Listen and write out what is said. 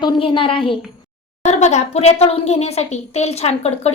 घेणार आहे. तर बघा, पुऱ्या तळून घेण्यासाठी तेल छान कडकडीत.